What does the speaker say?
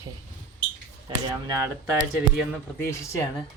കാര്യം ഞാൻ അടുത്ത ആഴ്ച വിരിയെന്ന് പ്രതീക്ഷിച്ചാണ്.